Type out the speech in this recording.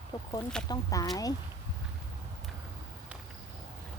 ทุกคนก็ต้องต๋าย